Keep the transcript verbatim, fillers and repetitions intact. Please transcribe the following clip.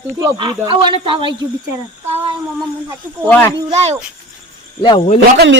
તું તો ભૂત હે. આવવાને તાવ આવી ગયો બિચારા. તાવ આવ્યો મામા, મને સાચું કહું, બીવરાયો. લે હોલે. તો કેમ?